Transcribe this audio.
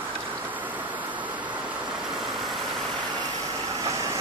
(no speech)